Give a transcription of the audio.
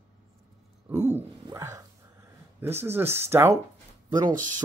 Ooh, this is a stout little